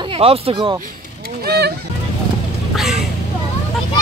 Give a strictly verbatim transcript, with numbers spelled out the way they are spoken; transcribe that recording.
Obstacle.